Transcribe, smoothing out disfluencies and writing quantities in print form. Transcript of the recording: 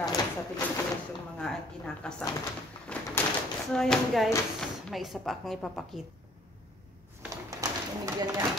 Gamit sa Pilipinas yung mga kinakasal. So ayan guys, may isa pa akong ipapakita. Binigyan niya.